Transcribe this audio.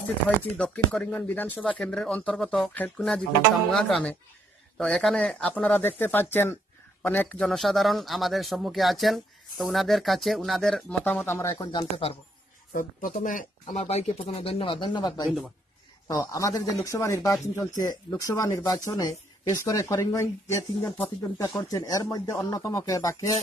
উপস্থিত হয়েছি দক্ষিণ করিমগঞ্জ বিধানসভা কেন্দ্রের অন্তর্গত খেরকুনা জিপির সামুয়া গ্রামে। তো এখানে আপনারা দেখতে পাচ্ছেন অনেক জনসাধারণ আমাদের সম্মুখে আছেন। তো উনাদের কাছে উনাদের মতামত আমরা এখন জানতে পারবো। তো প্রথমে আমার ভাইকে প্রথমে ধন্যবাদ। ধন্যবাদ ভাই। ধন্যবাদ। তো আমাদের যে লোকসভা নির্বাচন চলছে, লোকসভা নির্বাচনে বিশেষ করে করিমগঞ্জ যে তিনজন প্রতিদ্বন্দ্বিতা করছেন এর মধ্যে অন্যতম কে বা কে?